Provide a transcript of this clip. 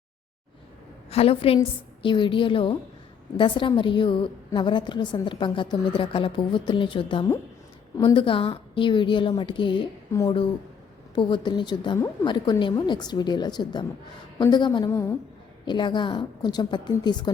Hello friends, ఈ వీడియోలో దసరా మరియు నవరాత్రుల సందర్భంగా 9 రకాల పువ్వొత్తుల్ని చూద్దాము. ముందుగా ఈ వీడియోలో మటుకి 3 పువ్వొత్తుల్ని చూద్దాము, మరికొన్ని ఏమో నెక్స్ట్ వీడియోలో చూద్దాము. ముందుగా మనము ఇలాగా కొంచెం పత్తిని తీసుకొని